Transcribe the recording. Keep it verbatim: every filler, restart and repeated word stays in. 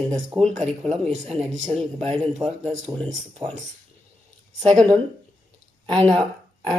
In the school curriculum is an additional burden for the students. False. Second one, an, uh,